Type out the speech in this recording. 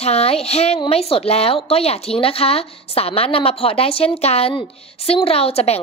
ช้แห้งไม่สดแล้วก็อย่าทิ้งนะคะ สามารถนำมาเพาะได้เช่นกัน ซึ่งเราจะแบ่ง